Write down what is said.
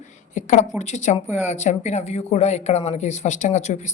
ఇక్కడ పొడిచి చంపిన వ్యూ కూడా ఇక్కడ మనకి స్పష్టంగా చూపిస్తుంది.